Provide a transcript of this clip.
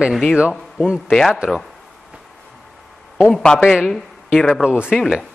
Vendido un teatro, un papel irreproducible.